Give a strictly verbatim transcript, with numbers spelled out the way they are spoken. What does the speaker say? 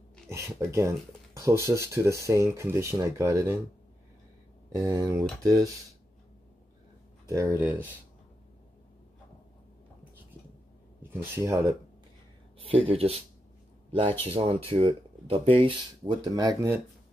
Again, closest to the same condition I got it in. And with this, there it is. You can see how the figure just latches onto it, the base with the magnet.